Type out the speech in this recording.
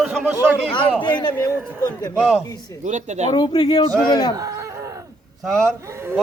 সমস্যা কি? ওর উপরে গিয়ে উঠবো গেলাম। স্যার।